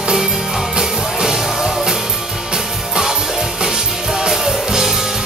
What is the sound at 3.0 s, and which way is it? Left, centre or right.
Music, centre.